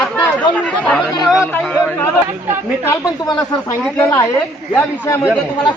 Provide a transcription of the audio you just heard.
आता 2 मिनिटं थांबा जरा हो, ताई. मी काल पण तुम्हाला सर सांगितलेलं आहे, या विषयामध्ये तुम्हाला.